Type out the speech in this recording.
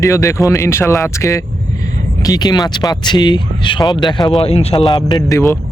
Video দেখুন, ইনশাল্লাহ আজকে কি কি মাছ পাচ্ছি সব দেখাবো ইনশাল্লাহ, আপডেট দিব।